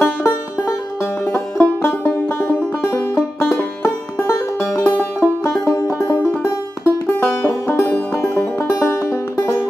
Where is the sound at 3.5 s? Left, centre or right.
Left.